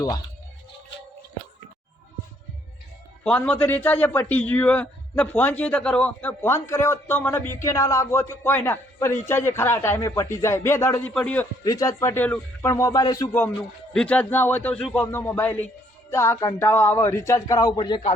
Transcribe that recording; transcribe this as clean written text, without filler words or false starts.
જોવા. ફોનમાં તો રિચાર્જ પટી ગયું હે. ને ફોન કેવી રીતે કરવો? ને ફોન કર્યો હોત તો મને બીકે ના લાગો કે કોઈ ના, પણ રિચાર્જ એ ખરા ટાઈમે પટી જાય. 2 દાડોથી પડ્યું રિચાર્જ પટેલું, પણ મોબાઈલે શું કોમનું? રિચાર્જ ના હોય તો શું કોમનો મોબાઈલ? તો આ કંટાળો આવે, રિચાર્જ કરાવવું પડશે કાલ.